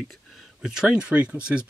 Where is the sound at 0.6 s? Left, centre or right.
Centre.